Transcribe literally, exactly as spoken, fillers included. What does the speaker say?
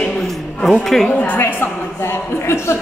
Okay. All dress up like that.